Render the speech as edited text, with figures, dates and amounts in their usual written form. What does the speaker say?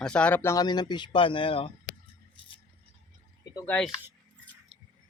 Nasa harap lang kami ng fish pan, ayan oh. Ito guys.